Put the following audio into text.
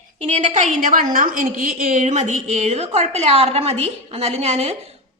ഇനി എന്റെ കൈയിന്റെ വണ്ണം എനിക്ക് 7 മതി. 7 കുഴപ്പമില്ല, 6.5 മതി. എന്നാലും ഞാൻ